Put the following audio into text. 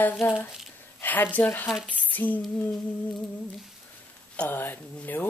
Ever had your heart sing? No.